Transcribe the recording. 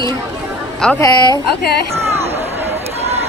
Okay. Okay.